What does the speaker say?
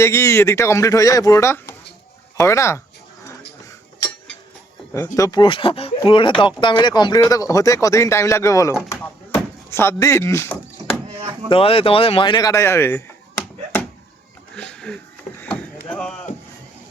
কি এদিকটা কমপ্লিট হয়ে যাবে পুরোটা? হবে না তো? পুরোটা পুরোটা তক্তা মেরে কমপ্লিট হতে হতে কতদিন টাইম লাগবে বলো? 7 দিন? তোমাদের মাইনে কাটা যাবে।